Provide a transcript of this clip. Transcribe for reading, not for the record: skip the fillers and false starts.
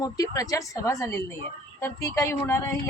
मोठी प्रचार सभा झालेली नाही आहे, तर ती काही होणार आहे.